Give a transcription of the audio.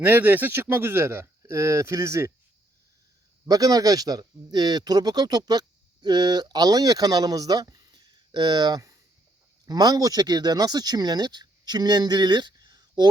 Neredeyse çıkmak üzere filizi. Bakın arkadaşlar, Tropikal Toprak Alanya kanalımızda mango çekirdeği nasıl çimlenir, çimlendirilir?